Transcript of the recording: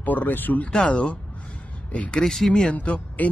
Por resultado el crecimiento en